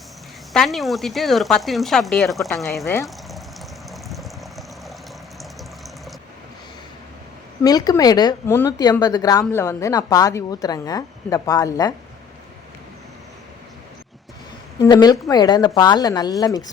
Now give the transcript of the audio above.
தண்ணி ஊற்றிட்டு இது ஒரு 10 நிமிஷம் அப்படியே இருக்கட்டுங்க. இது மில்க் மேடு 380 கிராமில் வந்து நான் பாதி ஊற்றுறேங்க இந்த பாலில். இந்த மில்க் மேடை இந்த பாலில் நல்லா மிக்ஸ்.